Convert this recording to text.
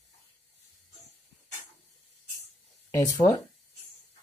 S for.